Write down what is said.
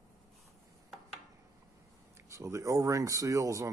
So the O-ring seals on